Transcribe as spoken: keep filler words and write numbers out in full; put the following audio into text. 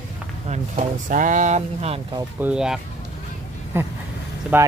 ห่านข้าวสารห่านข้าวเปลือก สบาย.